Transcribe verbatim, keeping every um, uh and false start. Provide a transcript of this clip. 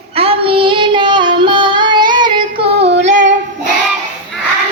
আমিনা মায়ের কুলে।